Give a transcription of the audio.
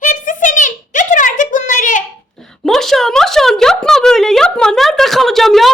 Hepsi senin. Götür artık bunları. Maşa Maşa yapma böyle yapma. Nerede kalacağım ya?